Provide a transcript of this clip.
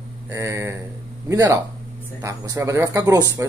mineral. Certo. Tá? Você vai bater, vai ficar grosso.